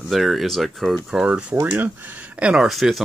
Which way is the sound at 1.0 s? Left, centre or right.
Centre.